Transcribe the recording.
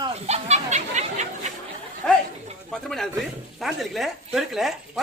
ஏய், 10 மணி ஆகுது, சாணி தெளிக்கல, பெருக்கல.